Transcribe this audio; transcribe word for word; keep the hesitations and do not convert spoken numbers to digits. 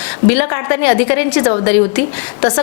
बिलं काढताना अधिकाऱ्यांची जबाबदारी होती. तसं.